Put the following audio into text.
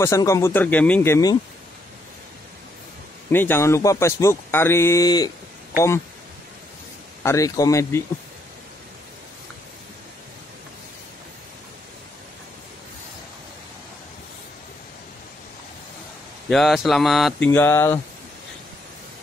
Pesan komputer gaming. Ini jangan lupa Facebook Ari Komedi. Ya, selamat tinggal.